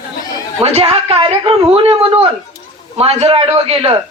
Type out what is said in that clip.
म्हणजे हा कार्यक्रम होऊ नये म्हणून मांजर आडवं गेलं.